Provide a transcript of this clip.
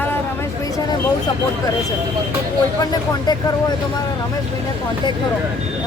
મારા રમેશભાઈ છે ને બહુ સપોર્ટ કરે છે, તો કોઈ પણને કોન્ટેક્ટ કરવો હોય તો મારા રમેશભાઈને કોન્ટેક્ટ કરો.